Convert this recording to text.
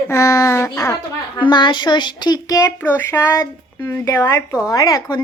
মা ষষ্ঠীকে প্রসাদ দেওয়ার পর এখন।